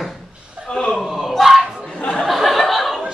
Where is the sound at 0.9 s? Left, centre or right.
Centre.